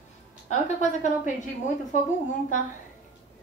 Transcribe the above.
A única coisa que eu não perdi muito foi o bumbum, tá?